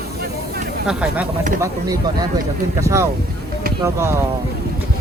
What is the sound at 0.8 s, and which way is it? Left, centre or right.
Speech, centre.